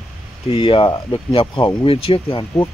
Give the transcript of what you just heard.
Thì được nhập khẩu nguyên chiếc từ Hàn Quốc.